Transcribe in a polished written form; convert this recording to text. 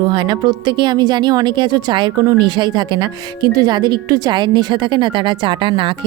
হয় না। প্রত্যেকেই আমি জানি অনেকে আছো চায়ের কোনো নেশাই থাকে না, কিন্তু যাদের একটু চায়ের নেশা থাকে না তারা চাটা না খেয়ে।